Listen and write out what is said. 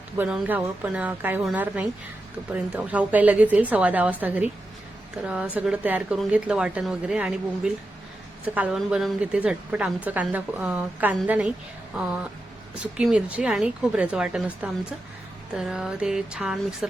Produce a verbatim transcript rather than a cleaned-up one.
बनवून घ्यावं, पण अ, काय होणार नाही तोपर्यंत. शाहू काही लगेच येईल सव्वा दहा वाजता घरी. तर अ, सगळं तयार करून घेतलं वाटण वगैरे आणि बोंबीलचं कालवण बनवून घेते झटपट. आमचं कांदा अ, कांदा नाही, अ, सुकी मिरची आणि खोबऱ्याचं वाटण असतं आमचं. तर अ, ते छान मिक्सर.